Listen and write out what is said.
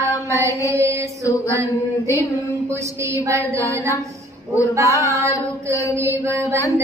महे सुगन्धिं पुष्टिवर्धनम् उर्वारुकमिव।